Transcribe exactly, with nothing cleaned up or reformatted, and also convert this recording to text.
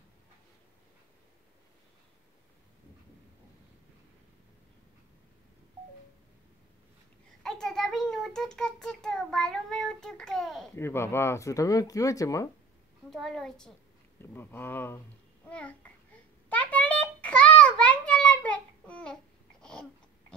এই তো আমি ওষুধ খাচ্ছি তো, ভালো মেয়ে ওষুধ খেয়ে। এ বাবা, সুটামি কি হয়েছে মা? জল হয়েছে। এ বাবা, তাড়াতাড়ি খাও, ব্যাংক চালাবে।